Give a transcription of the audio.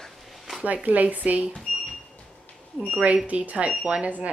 It's like lacy, engraved type one, isn't it?